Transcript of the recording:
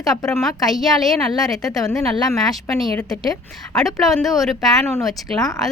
அதுக்கப்புறமா கையாலேயே நல்லா ரத்தத்தை வந்து நல்லா மேஷ் பண்ணி எடுத்துட்டு அடுப்பில் வந்து ஒரு பேன் ஒன்று வச்சுக்கலாம்.